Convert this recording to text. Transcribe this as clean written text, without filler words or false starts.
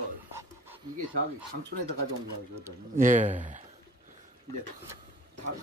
이게 저기 강촌에서 가져온 거거든. 예. 이제 다.